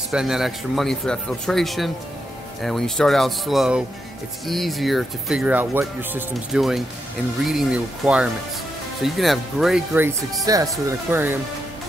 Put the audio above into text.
Spend that extra money for that filtration. And when you start out slow, it's easier to figure out what your system's doing and reading the requirements. So you can have great, great success with an aquarium.